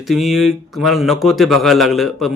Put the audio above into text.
तुम्हाला नको ते बघायला लागलं, पण.